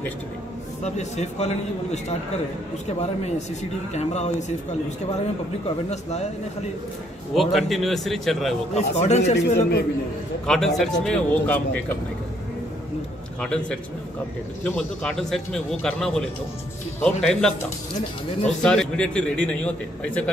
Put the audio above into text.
Next day. साहब, ये safe colony वो स्टार्ट करे, उसके बारे में सीसीटीवी कैमरा हो, ये सेफ कॉलोनी, उसके बारे में पब्लिक को अवेयरनेस लाया या नहीं खाली? वो कंटिन्यूअसली चल रहा है वो काम। कॉर्डन सर्च में? कॉर्डन सर्च में वो काम टेकअप नहीं करते। कॉर्डन सर्च में वो काम टेकअप क्यों बोलते? कॉर्डन सर्च में वो करना बोले तो बहुत टाइम लगता, बहुत सारे इमीडिएटली रेडी नहीं होते ऐसे।